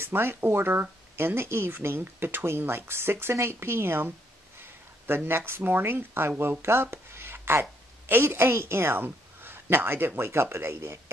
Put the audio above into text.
My order in the evening between like 6 and 8 p.m. The next morning, I woke up at 8 a.m. Now, I didn't wake up at 8